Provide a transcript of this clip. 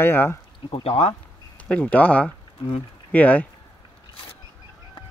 Hả? Cù chỏ. Thấy cù chỏ hả? Ừ. Ghê vậy?